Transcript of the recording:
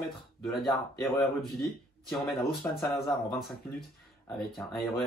Mètres de la gare RER E de Villiers, qui emmène à Haussmann-Saint-Lazare en 25 minutes avec un RER.